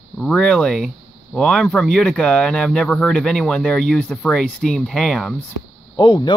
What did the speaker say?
Really? Well, I'm from Utica, and I've never heard of anyone there use the phrase steamed hams. Oh, no.